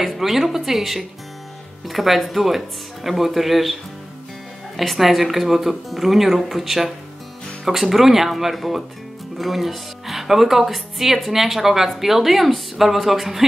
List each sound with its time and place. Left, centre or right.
0.0 s speech: centre
4.7 s speech: centre